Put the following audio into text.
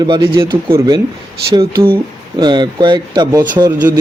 বাড়ি যেহেতু করবেন সেহেতু কয়েকটা বছর যদি